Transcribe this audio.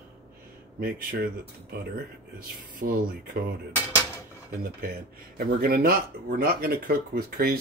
Make sure that the butter is fully coated in the pan. And we're not gonna cook with crazy.